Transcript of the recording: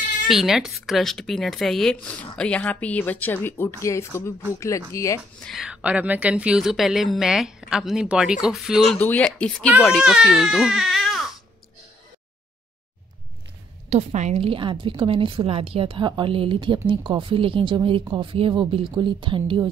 Peanuts, crushed peanuts है ये। और यहाँ पे ये बच्चा भी उठ गया, इसको भी भूख लग गई है। और अब मैं कंफ्यूज हूँ, पहले मैं अपनी बॉडी को फ्यूल दूँ या इसकी बॉडी को फ्यूल दूँ। तो फाइनली आद्विक को मैंने सुला दिया था और ले ली थी अपनी कॉफ़ी, लेकिन जो मेरी कॉफ़ी है वो बिल्कुल ही ठंडी हो।